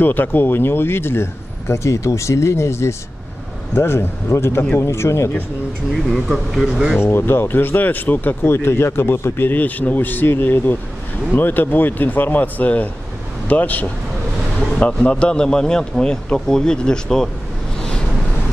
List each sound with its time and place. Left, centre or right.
0.0 s speech: left
6.0 s speech: centre
7.0 s speech: left; by 17.3 s centre